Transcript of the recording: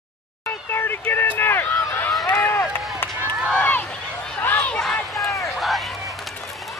30, get in there!